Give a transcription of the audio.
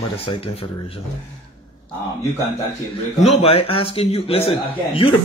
Of the Cycling Federation? You contact Chainbreaker. No, by asking you. Listen, again, you the